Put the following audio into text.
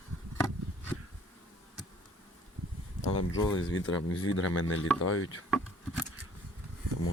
Але бджоли з відрами не літають. Тому